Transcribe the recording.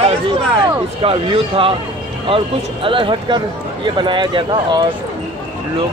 इसका व्यू था और कुछ अलग हटकर ये बनाया गया था और लोग।